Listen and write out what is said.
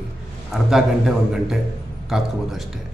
ಅರ್ಧ ಗಂಟೆ, ಒಂದು ಗಂಟೆ ಕಾತ್ಕೋಬೋದು ಅಷ್ಟೇ.